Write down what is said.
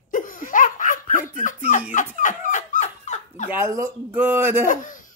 Pretty teeth. Y'all look good.